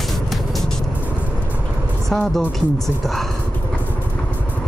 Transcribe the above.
さあ、同期に着いた。